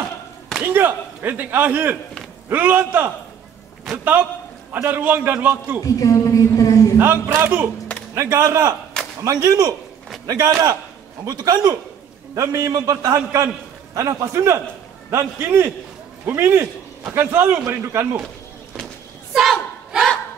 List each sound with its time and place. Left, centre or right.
0.7 s a man's voice: right
5.9 s a woman's voice: left
7.0 s a man's voice: right
8.1 s a man's voice: right
19.3 s battle cry: centre